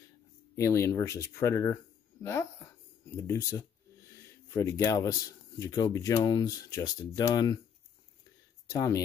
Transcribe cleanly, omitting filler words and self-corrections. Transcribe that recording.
Alien vs. Predator. Medusa. Freddy Galvis. Jacoby Jones. Justin Dunn. Tommy